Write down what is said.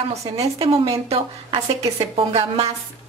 En este momento hace que se ponga más